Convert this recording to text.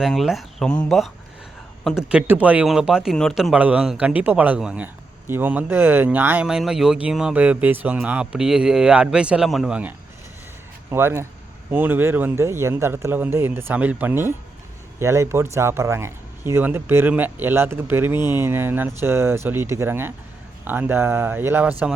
இடங்களில் ரொம்ப வந்து கெட்டு போகிற இவங்களை பார்த்து இன்னொருத்தன் பழகுவாங்க, கண்டிப்பாக பழகுவாங்க. இவன் வந்து நியாயமாக யோக்கியமாக பேசுவாங்க. நான் அப்படியே அட்வைஸ் எல்லாம் பண்ணுவாங்க. பாருங்க, 3 பேர் வந்து எந்த இடத்துல வந்து இந்த சமையல் பண்ணி இலை போட்டு சாப்பிட்றாங்க. இது வந்து பெருமை, எல்லாத்துக்கும் பெருமையும் நினச்சி சொல்லிகிட்டு இருக்கிறாங்க. அந்த இளவரசன்.